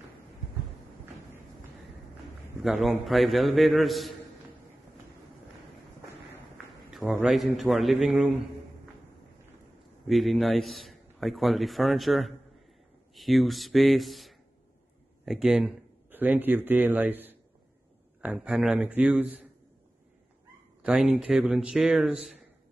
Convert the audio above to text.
We've got our own private elevators to our right into our living room. Really nice, high quality furniture, huge space. Again, plenty of daylight and panoramic views. Dining table and chairs.